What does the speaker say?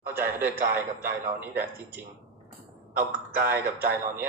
เข้าใจด้วยกายกับใจเรานี้แหละจริงๆ เอากายกับใจเรานี้